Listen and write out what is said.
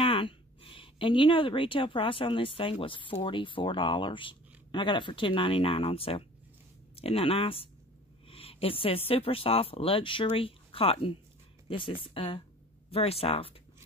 And you know the retail price on this thing was $44. And I got it for $10.99 on sale. Isn't that nice? It says super soft luxury cotton. This is very soft.